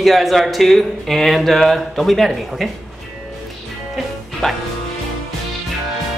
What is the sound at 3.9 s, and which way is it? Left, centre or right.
Music, centre.